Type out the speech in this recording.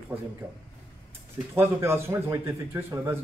Troisième cas. Ces trois opérations, elles ont été effectuées sur la base